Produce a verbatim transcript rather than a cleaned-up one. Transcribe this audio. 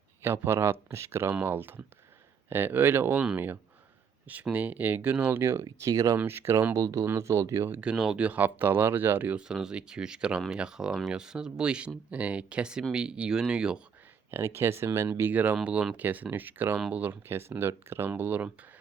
Yapar altmış gram altın. E, öyle olmuyor. Şimdi e, gün oluyor iki gram üç gram bulduğunuz oluyor. Gün oluyor haftalarca arıyorsunuz iki üç gramı yakalamıyorsunuz. Bu işin e, kesin bir yönü yok. Yani kesin ben bir gram bulurum, kesin üç gram bulurum, kesin dört gram bulurum.